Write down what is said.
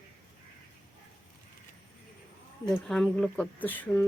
দেখো আমগুলো কত সুন্দর।